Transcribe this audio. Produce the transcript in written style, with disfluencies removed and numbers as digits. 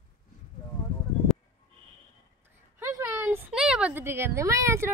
Hi friends, நீங்கள் பார்த்துட்டு இருக்கிறது my natural.